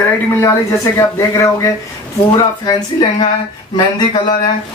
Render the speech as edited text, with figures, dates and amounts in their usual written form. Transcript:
Variety मिलने वाली, जैसे कि आप देख रहे होंगे पूरा फैंसी लहंगा है, मेहंदी कलर है।